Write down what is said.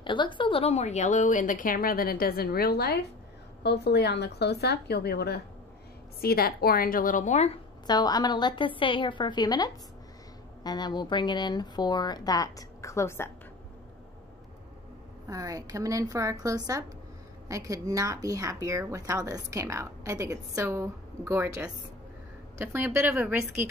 It looks a little more yellow in the camera than it does in real life. Hopefully on the close-up, you'll be able to see that orange a little more. So I'm gonna let this sit here for a few minutes and then we'll bring it in for that close-up. All right, coming in for our close-up. I could not be happier with how this came out. I think it's so gorgeous. Definitely a bit of a risky